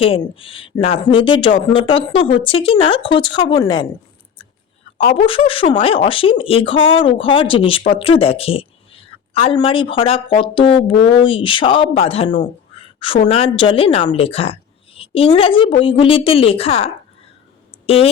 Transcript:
নাতনিদের যত্ন টত্ন হচ্ছে কি না খোঁজ খবর নেন। অবসর সময় অসীম এঘর ওঘর জিনিসপত্র দেখে। আলমারি ভরা কত বই, সব বাঁধানো, সোনার জলে নাম লেখা। ইংরাজি বইগুলিতে লেখা।